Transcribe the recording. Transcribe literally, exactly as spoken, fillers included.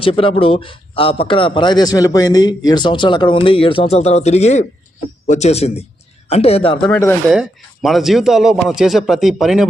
చెప్పినప్పుడు ఆ పక్కన పరాయి దేశం వెళ్ళిపోయింది. ఏడు సంవత్సరాలు అక్కడ ఉంది. ఏడు సంవత్సరాల తర్వాత తిరిగి వచ్చేసింది. అంటే దాని అర్థం ఏంటంటే, మన జీవితాల్లో మనం చేసే ప్రతి పనిని.